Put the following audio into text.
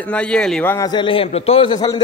Nayeli, van a hacer el ejemplo. Todos se salen de